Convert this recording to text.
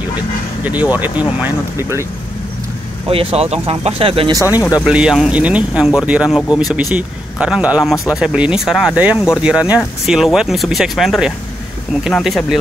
Unit. Jadi worth it nih, lumayan untuk dibeli. Oh ya, soal tong sampah saya agak nyesel nih udah beli yang ini nih, yang bordiran logo Mitsubishi. Karena nggak lama setelah saya beli ini, sekarang ada yang bordirannya siluet Mitsubishi Xpander ya. Mungkin nanti saya beli.